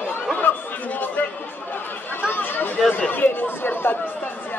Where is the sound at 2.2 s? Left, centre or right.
Left.